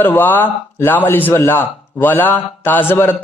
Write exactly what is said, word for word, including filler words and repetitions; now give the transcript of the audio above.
वा, लाम अलिफ ज़बर ला, वला, ता ज़बर।